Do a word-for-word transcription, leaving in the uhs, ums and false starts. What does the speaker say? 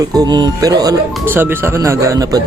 Kung, pero al- sabi sa akin nagana pa.